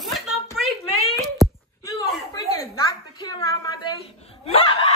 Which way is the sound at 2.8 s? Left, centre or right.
Centre.